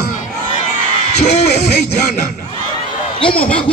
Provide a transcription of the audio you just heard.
Chuwe khei jana. Como.